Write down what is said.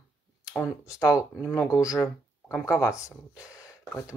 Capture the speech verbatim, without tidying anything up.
Он стал немного уже комковаться. Вот. Поэтому.